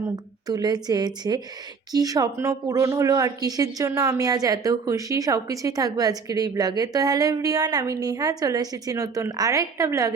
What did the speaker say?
মুখ তুলে চেয়েছে। কি স্বপ্ন পূরণ হলো আর কিসের জন্য আমি আজ এত খুশি, সব কিছুই থাকবে আজকের এই ব্লগে। তো হ্যালো এভরিওয়ান, আমি নেহা, চলে এসেছি নতুন আর একটা ব্লগে।